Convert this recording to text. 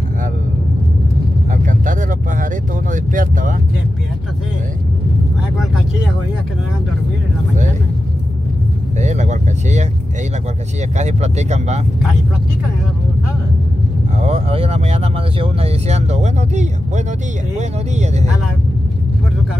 Al cantar de los pajaritos uno despierta, ¿va? Despierta, sí. Hay cualcachillas jodidas que no dejan dormir en la mañana. Sí, las gualcachillas, ahí las gualcachillas casi platican, ¿va? Casi platican en la madrugada. Hoy en la mañana amaneció una diciendo, buenos días, buenos días, sí. Buenos días. Por su cabeza.